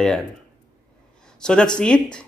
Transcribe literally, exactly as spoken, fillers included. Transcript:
Ayan. So that's it.